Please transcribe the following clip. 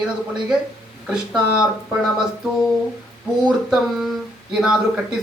ಏನದು ಕೊನೆಗೆ? ಕೃಷ್ಣಾರ್ಪಣಮಸ್ತು ಪೂರ್ತಂ. ಏನಾದರೂ ಕಟ್ಟಿ.